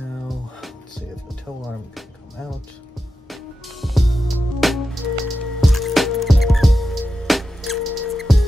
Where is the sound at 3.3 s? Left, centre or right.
Centre.